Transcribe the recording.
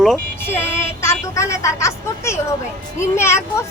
সে তার দোকানে তার কাজ করতেই হবে। নিম্নে এক বছর।